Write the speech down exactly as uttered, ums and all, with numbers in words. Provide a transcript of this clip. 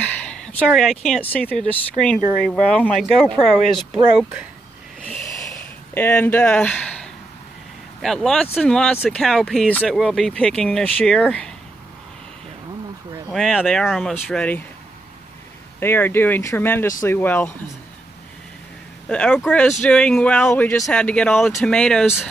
I'm sorry I can't see through the screen very well. My GoPro is broke. And uh, got lots and lots of cowpeas that we'll be picking this year. They're almost ready. Wow, they are almost ready. They are doing tremendously well. The okra is doing well. We just had to get all the tomatoes.